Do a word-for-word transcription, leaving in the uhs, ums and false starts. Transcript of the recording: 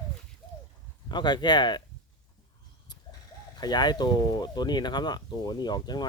เอาแค่แค่ ขยายตัวตัวนี้นะครับเนาะตัวนี้ออกจังหน่อย